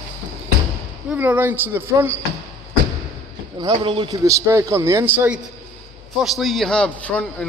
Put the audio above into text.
Moving around to the front and having a look at the spec on the inside. Firstly, you have front and